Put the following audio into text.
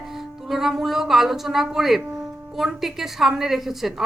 তুলনামূলক আলোচনা করে কোনটিকে সামনে রেখেছেন?